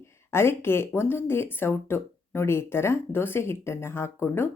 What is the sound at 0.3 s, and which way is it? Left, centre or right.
Speech, left.